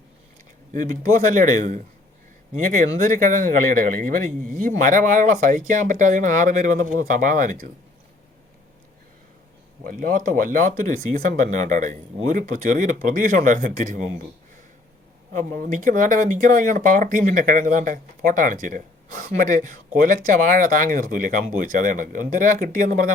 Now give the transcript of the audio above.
ഇത് big boss അല്ലേടേ ഇത്? നീയൊക്കെ എന്തൊരു കിഴങ്ങ് കളിയുടെ കളി. ഇവൻ ഈ മരവാഴകളെ സഹിക്കാൻ പറ്റാതെയാണ് 6 പേര് വന്ന് പോകുന്നത് സമാധാനിച്ചത്. വല്ലാത്തൊരു സീസൺ തന്നെ കേട്ടാടേ. ഒരു ചെറിയൊരു പ്രതീക്ഷ ഉണ്ടായിരുന്നു ഇത്തിരി മുമ്പ്. നിൽക്കുന്ന പവർ ടീമിന്റെ കിഴങ്ങ് താണ്ടെ ഫോട്ടോ കാണിച്ചു തരാം. മറ്റേ കൊലച്ച വാഴ താങ്ങി നിർത്തൂലേ കമ്പ് വെച്ച്, അതേ കണക്ക് എന്തിനാ കിട്ടിയെന്ന് പറഞ്ഞാൽ.